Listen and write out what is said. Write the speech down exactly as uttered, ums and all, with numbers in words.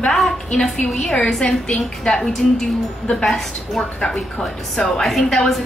Back in a few years and think that we didn't do the best work that we could. So I think that was a